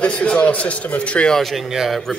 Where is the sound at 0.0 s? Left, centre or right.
Left.